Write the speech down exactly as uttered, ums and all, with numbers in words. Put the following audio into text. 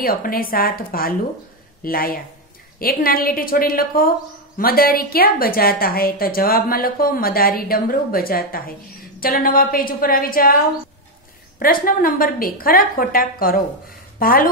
અપને સાથ ભાલુ લાયા. એક નાની લીટી છોડીને લખો, મદારી ક્યાં બજાતા હૈ? તો જવાબમાં લખો, મદારી ડમરૂ બજાતા હૈ. ચલો, નવા પેજ ઉપર આવી જાઓ. પ્રશ્ન નંબર બે, ખરા ખોટા કરો. ભાલુ.